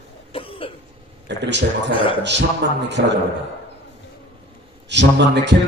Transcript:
একটা বিষয় মাথায় রাখবেন, সম্মান নিয়ে খেলা যাবে না। সম্মান নিয়ে খেললে।